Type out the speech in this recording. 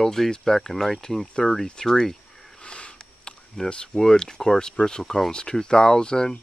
Built these back in 1933. This wood, of course, bristlecones 2000.